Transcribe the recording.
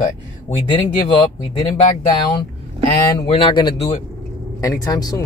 We didn't give up, we didn't back down, and we're not gonna do it anytime soon.